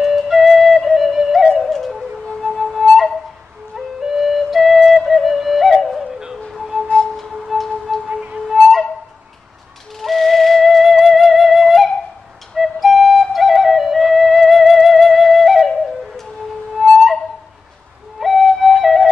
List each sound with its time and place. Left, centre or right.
0.0 s music: centre
2.4 s flute: centre
6.5 s music: centre
8.1 s music: right
8.5 s flute: centre
9.9 s music: centre
12.5 s flute: centre
13.3 s music: centre
16.7 s music: centre
18.2 s music: centre